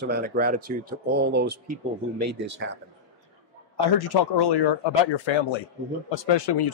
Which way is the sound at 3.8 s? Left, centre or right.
Left.